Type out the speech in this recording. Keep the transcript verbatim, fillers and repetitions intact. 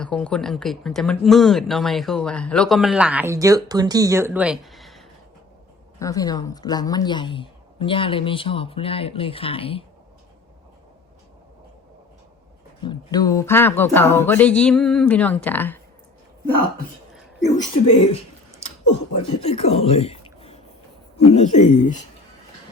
ของคนอังกฤษมันจะมืดๆเนาะไมเคิลว่า แล้วก็มันหลายเยอะพื้นที่เยอะด้วยแล้วพี่น้องหลังมันใหญ่ คุณย่าเลยไม่ชอบคุณย่าเลยขาย ดูภาพเก่าๆก็ได้ยิ้มพี่น้องจ๋า That used to be, oh, what did they call it? One of these.